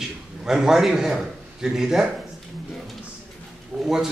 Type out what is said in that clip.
And why do you have it? Do you need that? No. What's